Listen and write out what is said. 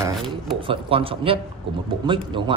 Cái bộ phận quan trọng nhất của một bộ mic, đúng không ạ?